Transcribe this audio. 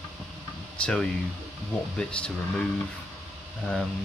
Tell you what bits to remove.